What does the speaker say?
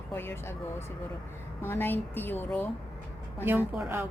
4 years ago, siguro. Mga 90 euro. Yung 4 hours.